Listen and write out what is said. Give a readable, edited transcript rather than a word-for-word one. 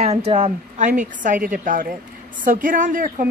And I'm excited about it. So get on there.